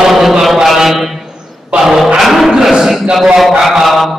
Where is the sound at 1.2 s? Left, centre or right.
Centre.